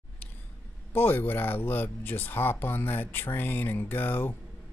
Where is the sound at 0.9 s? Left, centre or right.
Left.